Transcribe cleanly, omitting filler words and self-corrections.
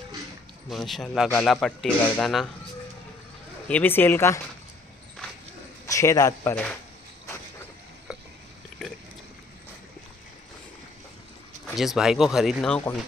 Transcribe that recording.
माशाल्लाह गला पट्टी गर्दाना। ये भी सेल का 6 दांत पर है। जिस भाई को ख़रीदना हो।